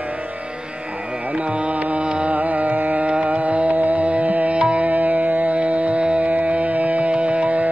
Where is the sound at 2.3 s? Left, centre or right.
Right.